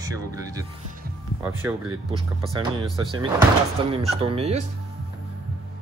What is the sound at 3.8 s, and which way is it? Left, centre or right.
Speech, centre.